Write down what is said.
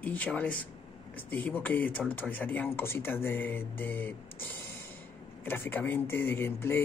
Y chavales, dijimos que actualizarían cositas de gráficamente, de gameplay.